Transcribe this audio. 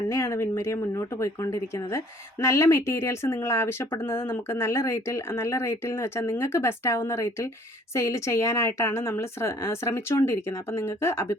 തന്നെയാണ് വിൻമരിയ മുന്നോട്ട് പോയിക്കൊണ്ടിരിക്കുന്നത്. നല്ല മെറ്റീരിയൽസ് നിങ്ങൾ ആവശ്യപ്പെടുന്നത് നമുക്ക് നല്ല റേറ്റിൽ എന്ന് വെച്ചാൽ നിങ്ങൾക്ക് ബെസ്റ്റ് ആവുന്ന റേറ്റിൽ സെയിൽ ചെയ്യാനായിട്ടാണ് നമ്മൾ ശ്രമിച്ചുകൊണ്ടിരിക്കുന്നത്. അപ്പം നിങ്ങൾക്ക്